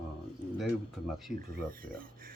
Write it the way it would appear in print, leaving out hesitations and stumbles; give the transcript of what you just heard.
내일부터 낚시 들어갈 거야.